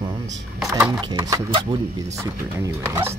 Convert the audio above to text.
Clones. N case, so this wouldn't be the Super anyways.